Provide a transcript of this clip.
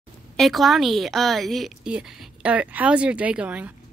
Hey, Clownie, how's your day going?